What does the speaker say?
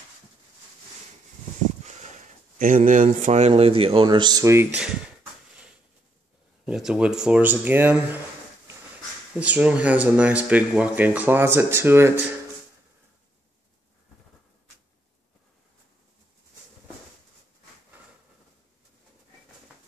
And then finally the owner's suite. You got the wood floors again. This room has a nice big walk-in closet to it.